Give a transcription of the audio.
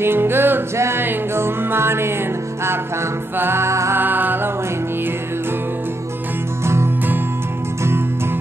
Jingle jangle morning, I come following you.